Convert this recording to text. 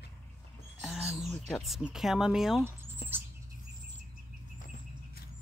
And we've got some chamomile.